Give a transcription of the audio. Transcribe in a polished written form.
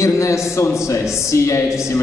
Мирное солнце сияет всем.